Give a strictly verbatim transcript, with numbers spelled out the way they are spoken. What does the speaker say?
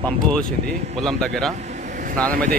పంపు పోసింది పొలం దగ్గర. స్నానం అయితే.